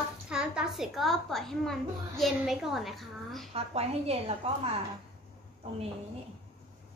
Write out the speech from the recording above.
ทาน้ำตาลเสร็จก็ปล่อยให้มันเย็นไว้ก่อนนะคะ พักไว้ให้เย็นแล้วก็มา ตรงนี้